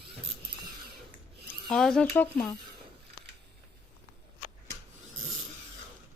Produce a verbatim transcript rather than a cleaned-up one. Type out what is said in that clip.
Ağzına sokma.